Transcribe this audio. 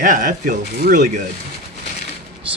Yeah, that feels really good.